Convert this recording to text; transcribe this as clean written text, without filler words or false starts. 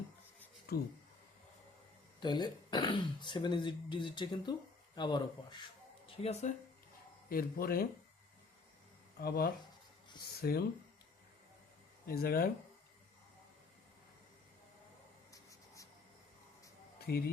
2। তাহলে 7 ডিজিটে কিন্তু আবারও পাস, ঠিক আছে। এরপরে আবার সেম এই জায়গায় 3।